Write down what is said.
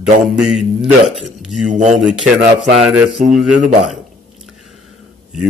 Don't mean nothing. You won't and cannot find that food in the Bible. You